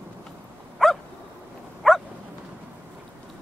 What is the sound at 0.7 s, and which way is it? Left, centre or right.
Dog, centre.